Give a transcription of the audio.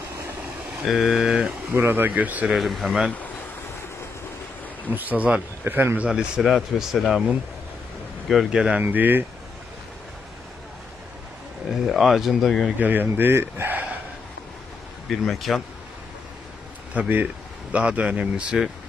Burada gösterelim hemen. Mustazal, Efendimiz Aleyhisselatü Vesselam'ın gölgelendiği, ağacında gölgelendiği bir mekan. Tabi daha da önemlisi